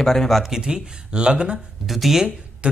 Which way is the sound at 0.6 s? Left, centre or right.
Right.